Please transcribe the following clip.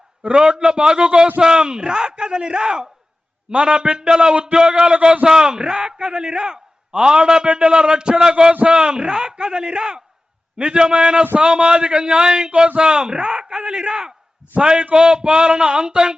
రోడ్ల బాగు కోసం, రా కదలిరా. మన బిడ్డల ఉద్యోగాల కోసం, రా కదలిరా. ఆడబిడ్డల రక్షణ కోసం, రా కదలిరా. నిజమైన సామాజిక న్యాయం కోసం, రా కదలిరా. సైకో పాలన అంతం.